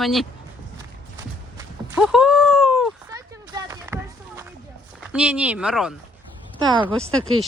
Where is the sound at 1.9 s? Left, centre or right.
Centre.